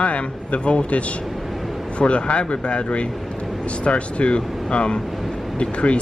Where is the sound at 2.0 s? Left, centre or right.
Left.